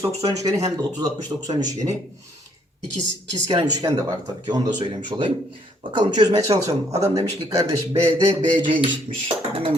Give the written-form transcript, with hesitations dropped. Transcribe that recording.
90 üçgeni hem de 30 60 90 üçgeni. İkizkenar üçgen de var tabii ki, onu da söylemiş olayım. Bakalım çözmeye çalışalım. Adam demiş ki kardeş BD BC eşitmiş. Hemen.